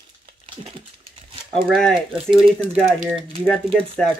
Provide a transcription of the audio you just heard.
All right, let's see what Ethan's got here. You got the good stack.